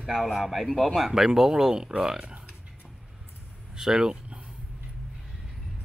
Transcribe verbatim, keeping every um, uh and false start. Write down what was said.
Cao là bảy mươi bốn à. bảy mươi bốn luôn rồi. Xoay luôn.